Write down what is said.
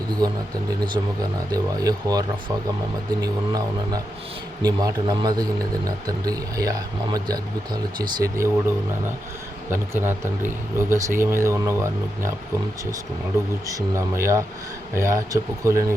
ఇదిగో నా తండ్రి, నిజముగా నా దేవా, యెహోవా రఫాగా మా మధ్య నీ ఉన్నావు నాన్న. నీ మాట నమ్మదగినది నా తండ్రి. అయ్యా, మా మధ్య అద్భుతాలు చేసే దేవుడు నాన్న. కనుక నా తండ్రి, రోగశయ్య మీద ఉన్న వారిని జ్ఞాపకం చేసుకుని అడుగుచున్నామయ్యా. అయ్యా, చెప్పుకోలేని.